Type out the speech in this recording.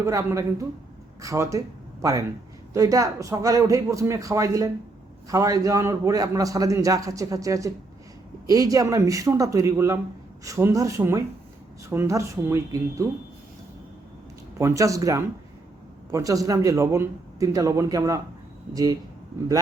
করে আপনারা কিন্তু খাওয়াতে পারেন। তো এটা সকালে উঠেই প্রথমে খাওয়াই দিলেন, খাওয়াই দেওয়ানোর পরে আপনারা সারাদিন যা খাচ্ছে খাচ্ছে খাচ্ছে, এই যে আমরা মিশ্রণটা তৈরি করলাম, সন্ধ্যার সময় কিন্তু 50 গ্রাম যে লবণ, তিনটা লবণকে আমরা যে ব্ল্যাক।